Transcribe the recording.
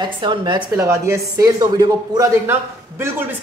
X7 Max पे लगा दिया है सेल, तो वीडियो को पूरा देखना, बिल्कुल भी।